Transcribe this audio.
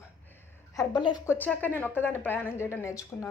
Herbal లైఫ్కి వచ్చాక నేను ఒక్కదాన్ని ప్రయాణం చేయడం నేర్చుకున్నాను.